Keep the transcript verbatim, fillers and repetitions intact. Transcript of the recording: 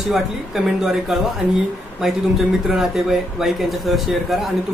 कशी वाटली कमेंटद्वारे कळवा आणि ही माहिती तुमच्या मित्र, नातेवाईक यांच्यासह शेअर करा आणि.